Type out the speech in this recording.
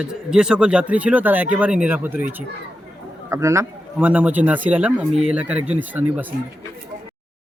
যে সকল যাত্রী ছিল তারা একেবারে নিরাপদ রয়েছে। আপনার নাম? আমার নাম হচ্ছে নাসির আলম, আমি এই এলাকার একজন স্থানীয় বাসিন্দা।